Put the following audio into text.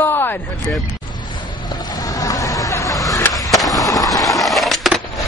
God.